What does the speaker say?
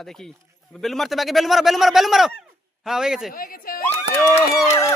দেখি বেলুন মারতে বাকি, বেলুন মারো, বেলুন মারো, বেলুন মারো। হ্যাঁ, হয়ে গেছে। ওহো।